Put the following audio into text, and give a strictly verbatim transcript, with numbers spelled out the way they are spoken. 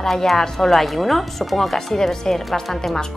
Ahora ya solo hay uno, supongo que así debe ser bastante más